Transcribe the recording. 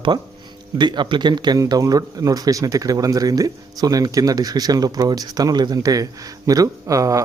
The applicant can download notification అయితే ఇక్కడ ఇవ్వడం జరిగింది. సో నేను కింద డిస్క్రిప్షన్లో ప్రొవైడ్ చేస్తాను, లేదంటే మీరు